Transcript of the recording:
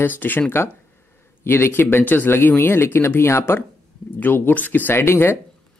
Station का। ये देखिए बेंचेस लगी हुई हैं, लेकिन अभी यहाँ पर जो गुड्स की साइडिंग है।